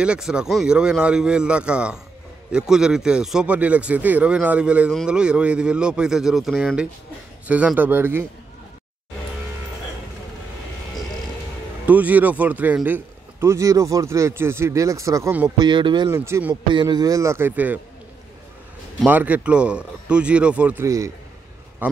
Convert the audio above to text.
Deluxe రకం 24,000 దాకా ఎక్కువ జరిగితే, సూపర్ డీలక్స్ అయితే 24,500, 25,000 లోపు అయితే జరుగుతున్నాయండి. సింజెంటా బ్యాడ్కి 2043 అండి. 2043 వచ్చేసి డీలక్స్ రకం 37,000 నుంచి 38,000 దాకా అయితే మార్కెట్లో 2043.